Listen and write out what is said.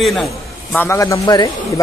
मामा का नंबर है।